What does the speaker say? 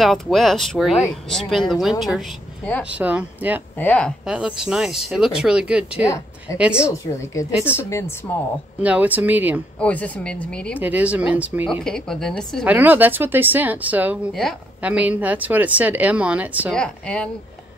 Southwest where you spend the winters. Yeah. So, yeah. Yeah. That looks nice. It looks really good, too. Yeah. It feels really good. This is a men's small. No, it's a medium. Oh, is this a men's medium? It is a men's medium. Okay, well then this is I don't know. That's what they sent, so. Yeah. I mean, that's what it said, M on it, so. Yeah, and